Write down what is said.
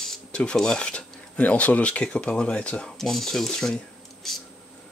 2 for left, and it also does kick up elevator. 1, 2, 3.